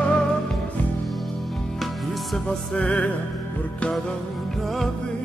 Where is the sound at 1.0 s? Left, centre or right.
Centre.